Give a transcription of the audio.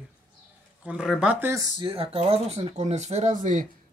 Con remates acabados con esferas de